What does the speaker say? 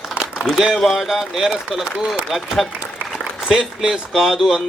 విజయవాడ నేరస్తులకు రక్ష safe place కాదు.